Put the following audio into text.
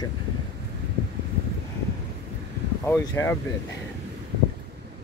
Always have been.